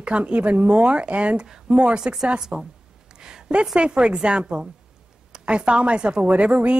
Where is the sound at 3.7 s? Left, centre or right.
Right.